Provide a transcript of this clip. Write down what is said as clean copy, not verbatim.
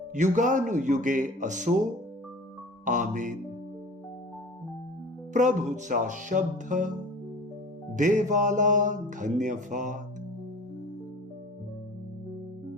युगानुयुगे असो. आमेन. प्रभूचा शब्द. देवाला धन्यवाद.